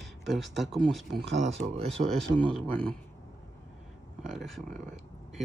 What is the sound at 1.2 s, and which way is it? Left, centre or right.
Speech, right.